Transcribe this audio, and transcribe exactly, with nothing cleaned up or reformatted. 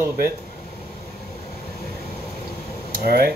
Little bit. All right.